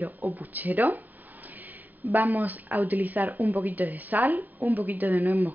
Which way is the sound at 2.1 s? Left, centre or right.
Right.